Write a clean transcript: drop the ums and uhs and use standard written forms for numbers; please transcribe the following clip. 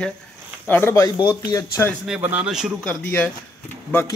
है। अडर भाई बहुत ही अच्छा इसने बनाना शुरू कर दिया है। बाकी।